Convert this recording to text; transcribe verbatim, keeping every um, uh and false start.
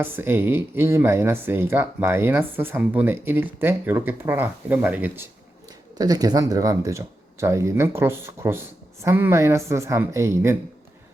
A, 일 마이너스 A가 마이너스 삼분의 일일 때 이렇게 풀어라 이런 말이겠지. 자, 이제 계산 들어가면 되죠. 자, 여기는 크로스 크로스 삼 마이너스 삼 에이는.